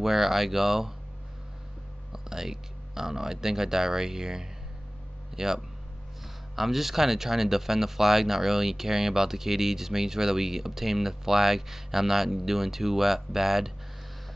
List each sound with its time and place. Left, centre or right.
0.0 s speech: centre
2.1 s speech: centre